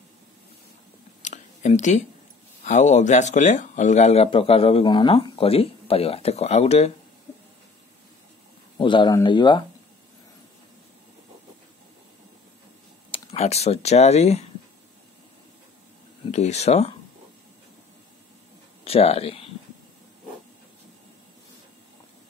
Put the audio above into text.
ଏମିତି ଆଉ ଅଭ୍ୟାସ କଲେ ଅଲଗା ଅଲଗା ପ୍ରକାରର ବି ଗୁଣନ କରିପାରିବା। ଦେଖ, ଆଉ ଗୋଟେ ଉଦାହରଣ ନେଇଯିବା। 804 204।